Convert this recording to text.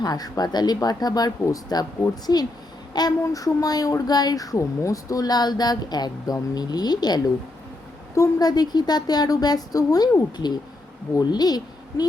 হাসপাতালে পাঠাবার প্রস্তাব করছেন, এমন সময় ওর গায়ের সমস্ত লাল দাগ একদম মিলিয়ে গেল। তোমরা দেখি তাতে আরো ব্যস্ত হয়ে উঠলে। বললে,